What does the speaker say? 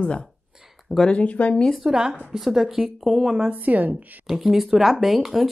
Usar. Agora a gente vai misturar isso daqui com o amaciante. Tem que misturar bem antes.